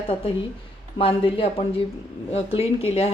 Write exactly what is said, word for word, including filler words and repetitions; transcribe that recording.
आता ही मांदेली आपण जी क्लीन केली आहे.